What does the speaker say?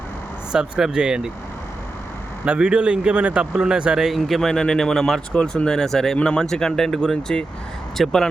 Subscribe చేయండి. నా వీడియోలో ఇంకేమైనా తప్పులున్నా సరే, ఇంకేమైనా నేను ఏమైనా మార్చుకోవాల్సి ఉందైనా సరే, ఏమైనా మంచి కంటెంట్ గురించి చెప్పాలని.